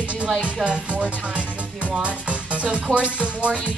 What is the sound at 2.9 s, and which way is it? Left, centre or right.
Speech, left.